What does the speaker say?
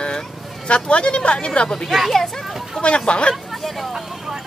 Satu aja nih Mbak, ini berapa bikin? Iya, satu. Kok banyak banget? Iya dong.